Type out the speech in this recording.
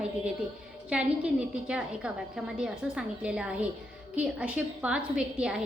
माहिती देते. चाणक्य नीतीच्या एका वाक्यामध्ये असं सांगितलेलं आहे की असे पाच व्यक्ती आहेत.